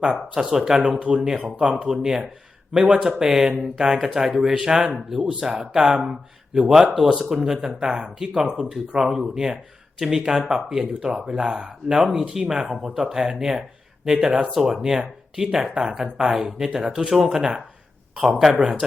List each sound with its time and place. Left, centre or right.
0.0 s speech: centre
0.8 s speech: right